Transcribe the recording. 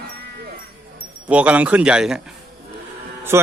วัวกำลังขึ้นใหญ่ฮะ ส่วน